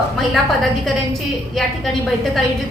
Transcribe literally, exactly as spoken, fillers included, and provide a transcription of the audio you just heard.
महिला पदाधिकाऱ्यांची या ठिकाणी बैठक आयोजित.